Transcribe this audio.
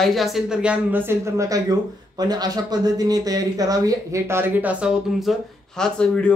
पाहिजे असेल तर घ्या, नसेल तर नका घेऊ, पण अशा पद्धतीने तयारी करावी, हे टार्गेट असावं तुमचं. हाच व्हिडिओ.